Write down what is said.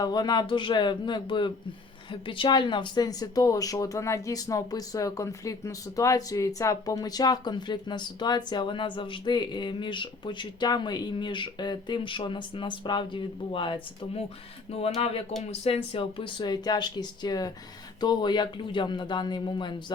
Вона дуже, ну, якби печальна в сенсі того, що от вона дійсно описує конфліктну ситуацію, і ця по мечах конфліктна ситуація, вона завжди між почуттями і між тим, що насправді відбувається. Тому, ну, вона в якомусь сенсі описує тяжкість того, як людям на даний момент.